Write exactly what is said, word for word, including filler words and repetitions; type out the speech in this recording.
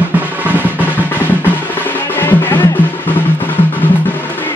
(no speech)